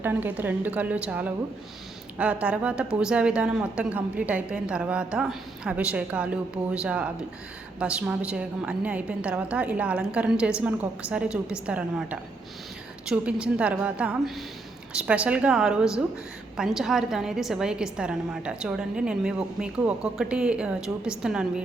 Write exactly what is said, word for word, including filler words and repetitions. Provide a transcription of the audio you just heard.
చూడటానికైతే రెండు కళ్ళు చాలవు. ఆ తర్వాత పూజా విధానం మొత్తం కంప్లీట్ అయిపోయిన తర్వాత అభిషేకాలు, పూజ, అభి భస్మాభిషేకం అన్నీ అయిపోయిన తర్వాత ఇలా అలంకరణ చేసి మనకు ఒక్కసారి చూపిస్తారనమాట. చూపించిన తర్వాత స్పెషల్గా ఆ రోజు పంచహారతి అనేది శివయ్యకి ఇస్తారనమాట. చూడండి, నేను మీ మీకు ఒక్కొక్కటి చూపిస్తున్నాను.